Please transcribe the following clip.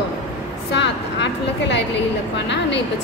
7, 8 લખેલા એટલે એ લખવાના નહીં. પછી.